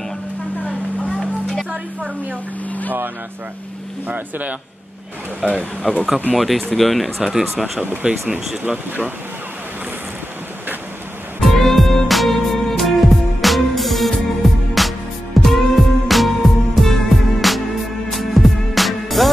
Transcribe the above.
Sorry for milk. Oh, no, that's right. Alright, see you later. Alright, I've got a couple more days to go in it, so I didn't smash up the place and it's just lucky, bro.